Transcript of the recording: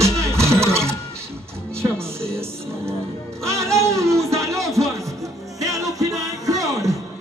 All who lose a loved one, they are looking at the crowd.